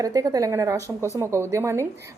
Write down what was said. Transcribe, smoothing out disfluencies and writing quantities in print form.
ప్రత్యేక తెలంగాణ రాష్ట్రం కోసం ఒక ఉద్యమాన్ని.